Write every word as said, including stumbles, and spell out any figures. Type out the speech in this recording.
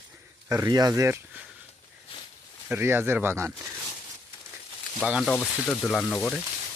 রিয়াজের রিয়াজের বাগান। বাগানটা অবস্থিত দুলালনগরে।